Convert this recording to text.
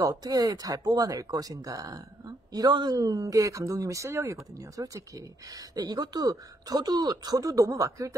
어떻게 잘 뽑아낼 것인가, 이런 게 감독님의 실력이거든요, 솔직히. 근데 이것도 저도 너무 막힐 때.